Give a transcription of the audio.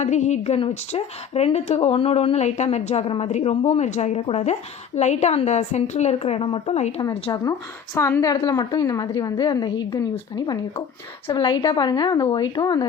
மாதிரி ஹீட் கன் வச்சுட்டு ரெண்டுத்துக்கும் ஒன்றோட ஒன்று லைட்டாக மெர்ஜ் ஆகிற மாதிரி, ரொம்பவும் மெர்ஜ் ஆகிடக்கூடாது, லைட்டாக அந்த சென்டரில் இருக்கிற இடம் மட்டும் லைட்டாக மெர்ஜ் ஆகணும். ஸோ அந்த இடத்துல மட்டும் இந்த மாதிரி வந்து அந்த ஹீட் கன் யூஸ் பண்ணி பண்ணியிருக்கோம். ஸோ இப்போ லைட்டாக பாருங்கள், அந்த ஒயிட்டும் அந்த